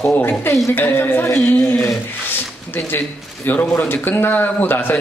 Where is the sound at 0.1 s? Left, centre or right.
Left.